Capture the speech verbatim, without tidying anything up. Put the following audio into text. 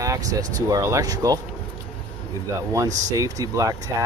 Access to our electrical. We've got one safety black tab.